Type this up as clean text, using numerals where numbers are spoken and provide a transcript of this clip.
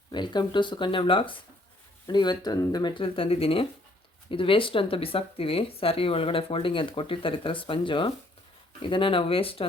Welcome to Sukanya Vlogs. ನೋಡಿ, ಇವತ್ತೊಂದು material ತಂದಿದ್ದೀನಿ. ಇದು ವೇಸ್ಟ್ ಅಂತ ಬಿಸಾಕ್ತೀವಿ. ಸ್ಯಾರಿ ಒಳಗಡೆ ಫೋಲ್ಡಿಂಗ್ ಅಂತ ಕೊಟ್ಟಿರ್ತಾರೆ ಈ ಥರ ಸ್ಪಂಜು. ಇದನ್ನು ನಾವು ವೇಸ್ಟ್.